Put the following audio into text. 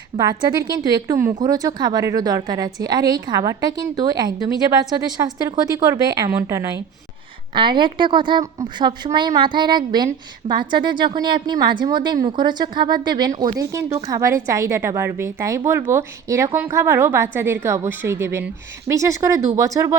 বাচ্চাদের কিন্তু একটু মুখরোচক খাবারেরও দরকার আছে, আর এই খাবারটা কিন্তু একদমই যে বাচ্চাদের স্বাস্থ্যের ক্ষতি করবে এমনটা নয়। আর একটা কথা সবসময় মাথায় রাখবেন, বাচ্চাদের যখনই আপনি মাঝে মধ্যে মুখরোচক খাবার দেবেন ওদের কিন্তু খাবারের চাহিদাটা বাড়বে। তাই বলবো এরকম খাবারও বাচ্চাদেরকে অবশ্যই দেবেন। বিশেষ করে 2 বছর।